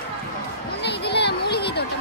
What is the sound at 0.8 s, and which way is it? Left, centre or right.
Children playing, left.